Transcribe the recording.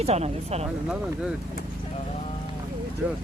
잖아, 이 사람. 아니, 나는 저.